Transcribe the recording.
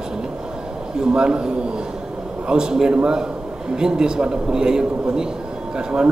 यो हाउसमेडमा विभिन्न देशबाट पुर्याइएको पनि काठमाडौँ।